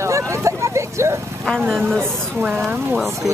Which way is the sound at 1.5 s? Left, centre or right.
Centre.